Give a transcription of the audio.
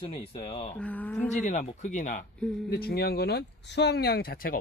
수는 있어요. 아. 품질이나 뭐 크기나. 근데 중요한 거는 수확량 자체가.